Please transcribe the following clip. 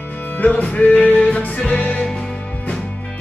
Le refus d'accéder.